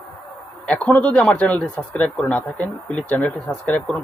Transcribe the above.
এখনও যদি আমার চ্যানেলটি সাবস্ক্রাইব করে না থাকেন, প্লিজ চ্যানেলটি সাবস্ক্রাইব করুন।